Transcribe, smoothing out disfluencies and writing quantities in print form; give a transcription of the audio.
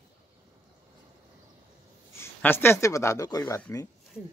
हंसते हंसते बता दो, कोई बात नहीं।